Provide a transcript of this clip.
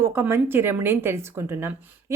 ఒక మంచి రెమెడీని తెలుసుకుంటున్నాం.